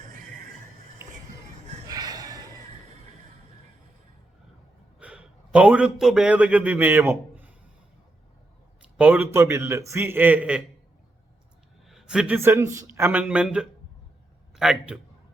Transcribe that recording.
പൗരത്വ ഭേദഗതി നിയമം, പൗരത്വ bill, CAA, citizens amendment act.